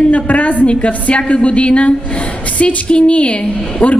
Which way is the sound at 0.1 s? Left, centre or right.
Left.